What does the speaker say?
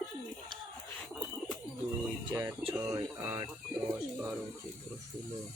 2, 4, 6, 8, 10, 12, 14, 16।